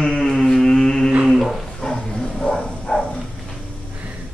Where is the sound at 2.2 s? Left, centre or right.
Centre.